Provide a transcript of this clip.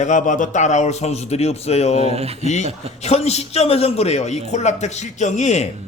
내가 봐도 따라올 선수들이 없어요. 이 현 시점에선 그래요. 이 콜라텍 실정이.